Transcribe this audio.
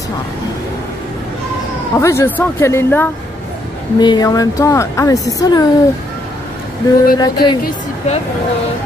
En fait, je sens qu'elle est là. Mais en même temps... Ah, mais c'est ça l'accueil. S'ils peuvent.